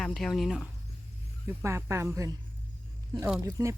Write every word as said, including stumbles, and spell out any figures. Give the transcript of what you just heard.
ามแถวนี้เนาะ อยู่ป่าปามเพิ่น มันออกอยู่ใน